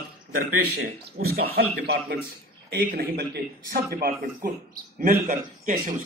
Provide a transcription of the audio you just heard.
दरपेश हैं, उसका हल डिपार्टमेंट्स एक नहीं बल्कि सब डिपार्टमेंट को मिलकर कैसे।